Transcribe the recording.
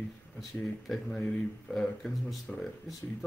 As jy kyk na hierdie kunsmisstrooier. So hier het